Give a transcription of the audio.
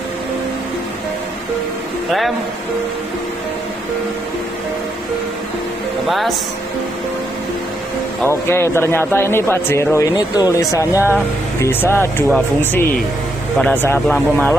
Rem. Lepas. Oke, ternyata ini Pajero ini tulisannya bisa dua fungsi. Pada saat lampu malam.